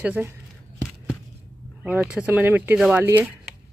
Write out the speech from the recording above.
अच्छे से, और अच्छे से मैंने मिट्टी दबा ली है।